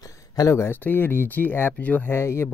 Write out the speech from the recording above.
Hello guys, तो ये Reiji app जो है ये।